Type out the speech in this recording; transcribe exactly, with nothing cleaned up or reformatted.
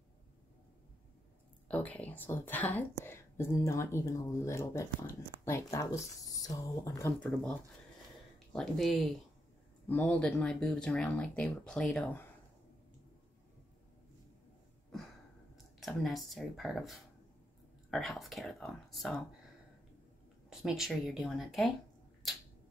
Okay, so that was not even a little bit fun. Like, that was so uncomfortable. Like, they molded my boobs around like they were Play-Doh. It's a necessary part of our healthcare, though. So just make sure you're doing it, okay?